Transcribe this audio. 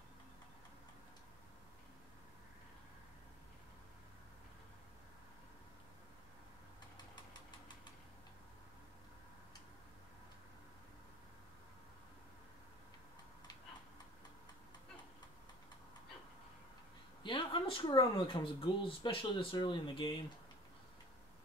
Yeah, I'm gonna screw around when it comes to ghouls, especially this early in the game.